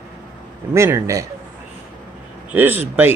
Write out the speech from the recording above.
The internet. So this is bait.